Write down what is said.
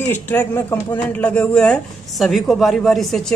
इस ट्रैक में कंपोनेंट लगे हुए हैं सभी को बारी बारी से चेक।